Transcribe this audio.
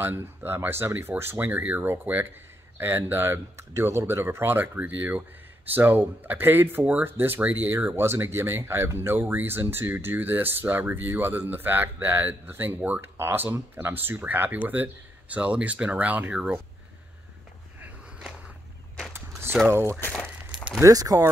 On my 74 Swinger here real quick and do a little bit of a product review. So I paid for this radiator. It wasn't a gimme. I have no reason to do this review other than the fact that the thing worked awesome and I'm super happy with it. So let me spin around here real quick. So this car